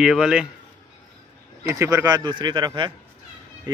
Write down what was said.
ये वाले इसी प्रकार दूसरी तरफ है।